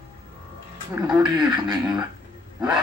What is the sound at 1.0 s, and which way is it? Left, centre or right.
Beatboxing, centre.